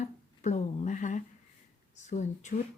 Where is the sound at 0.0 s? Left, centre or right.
Left.